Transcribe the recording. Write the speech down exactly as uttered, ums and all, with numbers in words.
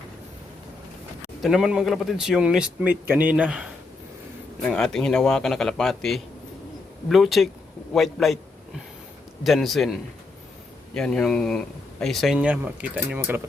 Ito naman mga kalapatids yung nestmate kanina ng ating hinawakan na kalapati. Blue check, white flight, Johnson. Yan yung eye sign niya. Makita niyo mga kalapatids.